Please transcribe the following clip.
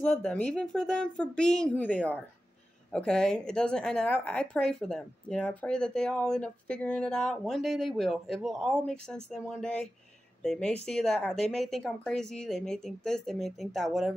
Love them, even for them for being who they are. Okay? It doesn't, and I pray for them. You know, I pray that they all end up figuring it out. One day they will. It will all make sense to them one day. They may see that. They may think I'm crazy. They may think this. They may think that, whatever.